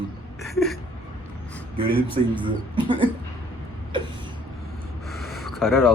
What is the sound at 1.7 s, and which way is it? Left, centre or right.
Speech, centre.